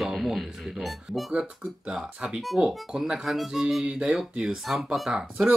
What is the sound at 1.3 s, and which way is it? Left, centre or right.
Speech, centre.